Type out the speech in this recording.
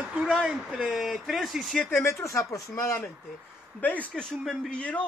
Altura entre 3 y 7 metros aproximadamente. Veis que es un membrillero